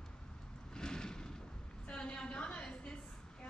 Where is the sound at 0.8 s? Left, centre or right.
Centre.